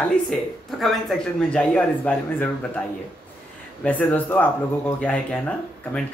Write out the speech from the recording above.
से, तो comment section में जाइए और इस बारे में ज़रूर बताइए। वैसे दोस्तों आप लोगों को क्या है कहना, कमेंट।